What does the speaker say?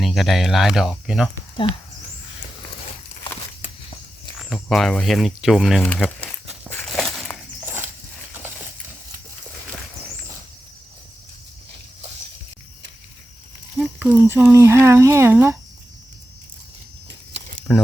นี่ก็ได้หลายดอกอยู่เนาะ จ้ะ แล้วก็ว่าเห็นอีกจูมหนึ่งครับ เห็ดผึ้งช่วงนี้ห่างแฮงเนาะ